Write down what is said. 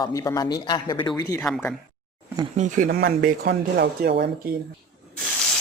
มีประมาณนี้อ่ะเดี๋ยวไปดูวิธีทำกัน นี่คือน้ำมันเบคอนที่เราเจียวไว้เมื่อกี้นะครับ